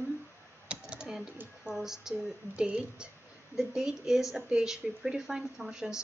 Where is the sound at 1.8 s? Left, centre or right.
Centre.